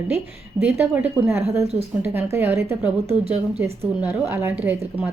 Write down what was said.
దీంతోపాటు కొన్ని అర్హతలు చూసుకుంటే కనుక ఎవరైతే ప్రభుత్వ ఉద్యోగం చేస్తూ ఉన్నారో అలాంటి రైతులకు మాత్రం.